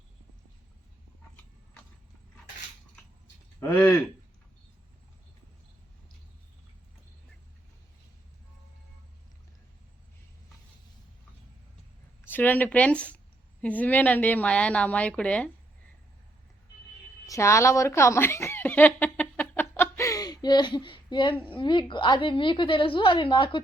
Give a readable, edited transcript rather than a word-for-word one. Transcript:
ఏయ్. చూడండి ఫ్రెండ్స్, నిజమేనండి, మా ఆయన అమాయకుడే, చాలా వరకు అమాయకుడే. మీకు అది మీకు తెలుసు, అది నాకు.